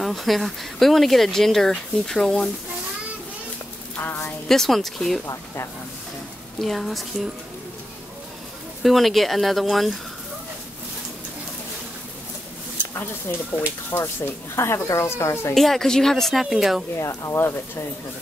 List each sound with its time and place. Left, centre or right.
0.0 s speech: centre
4.5 s speech: centre
6.6 s speech: centre
8.8 s speech: centre
13.3 s speech: left
13.9 s speech: left
15.5 s speech: centre
16.4 s speech: centre
17.0 s speech: left